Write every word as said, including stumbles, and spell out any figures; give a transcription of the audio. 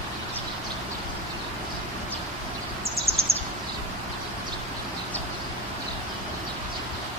(no speech)